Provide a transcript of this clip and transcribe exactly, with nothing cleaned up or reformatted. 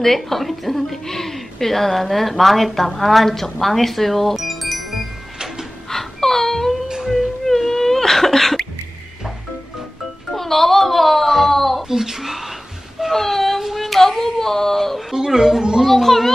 네? 마음에 드는데 일단 나는 망했다. 망한 척 망했어요. 아, 나 봐봐. 아, 뭐야, 나 봐봐. 왜 그래? 왜 그래? 나.